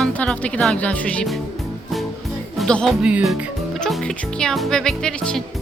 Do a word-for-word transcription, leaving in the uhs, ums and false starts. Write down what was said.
Yan taraftaki daha güzel şu jip. Bu daha büyük. Bu çok küçük ya, bu bebekler için.